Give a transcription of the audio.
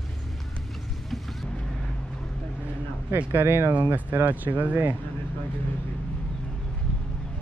Che carino con queste rocce così.